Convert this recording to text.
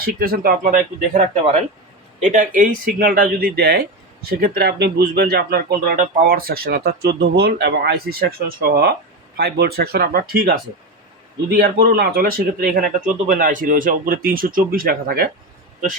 শিখতেছেন তো আপনারা একটু দেখে রাখতে পারেন। এটা এই সিগন্যালটা যদি দেয়, সেক্ষেত্রে আপনি বুঝবেন যে আপনার কন্ট্রোলারটা পাওয়ার সেকশন অর্থাৎ 14 ভোল্ট এবং আইসি সেকশন সহ 5 ভোল্ট সেকশন আপনার ঠিক আছে। যদি এরপরও না চলে, সেক্ষেত্রে এখানে একটা 14 পয়েন্ট আইসি রয়েছে, উপরে 324 লেখা থাকে। তো।